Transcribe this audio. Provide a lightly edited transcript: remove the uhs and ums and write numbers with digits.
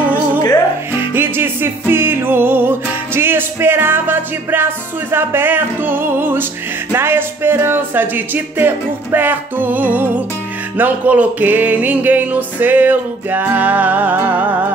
Isso o quê? E disse: filho, te esperava de braços abertos, na esperança de te ter por perto. Não coloquei ninguém no seu lugar.